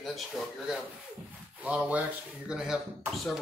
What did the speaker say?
That stroke, you're gonna have a lot of wax, you're gonna have several.